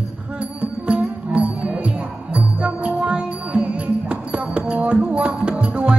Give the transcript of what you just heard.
ถึงแม้ชีพจะมวย จะขอร่วมด้วย